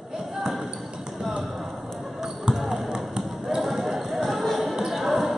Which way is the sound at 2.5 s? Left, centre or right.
Centre.